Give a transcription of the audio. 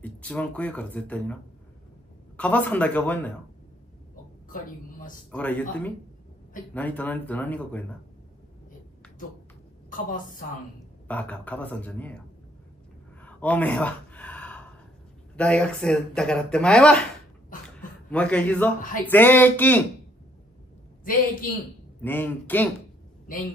一番怖いから絶対にな。カバさんだけ覚えんなよ。わかりました。ほら言ってみ。はい。何と何と何が怖いんだ。カバさん。バカ、カバさんじゃねえよ。おめえは大学生だからって前は。もう一回言うぞ。はい。税金。税金。年金。年。